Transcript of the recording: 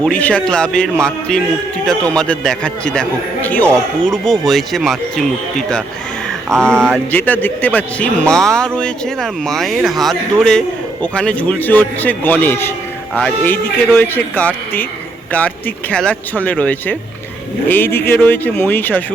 ওড়িশা ক্লাবের মাতৃমূর্তিটা তোমাদের দেখাচ্ছি, দেখো কি অপূর্ব হয়েছে মাতৃমূর্তিটা। আর যেটা দেখতে পাচ্ছি মা রয়েছেন, আর মায়ের হাত ধরে ওখানে ঝুলছে হচ্ছে গণেশ। আর এইদিকে রয়েছে কার্তিক, কার্তিক খেলার ছলে রয়েছে। এইদিকে রয়েছে মহিষাসুর।